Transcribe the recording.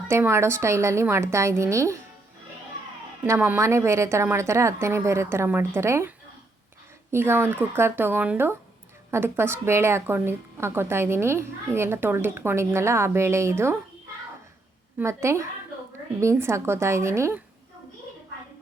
ಅತ್ತೆ ಮಾಡೋ ಸ್ಟೈಲಲ್ಲಿ ಮಾಡ್ತಾಯಿದ್ದೀನಿ. ನಮ್ಮಮ್ಮನೇ ಬೇರೆ ಥರ ಮಾಡ್ತಾರೆ, ಅತ್ತೆನೇ ಬೇರೆ ಥರ ಮಾಡ್ತಾರೆ. ಈಗ ಒಂದು ಕುಕ್ಕರ್ ತೊಗೊಂಡು ಅದಕ್ಕೆ ಫಸ್ಟ್ ಬೇಳೆ ಹಾಕೋತಾ ಇದ್ದೀನಿ. ಇದೆಲ್ಲ ತೊಳೆದಿಟ್ಕೊಂಡಿದ್ನಲ್ಲ ಆ ಬೇಳೆ ಇದು. ಮತ್ತು ಬೀನ್ಸ್ ಹಾಕೋತಾ ಇದ್ದೀನಿ.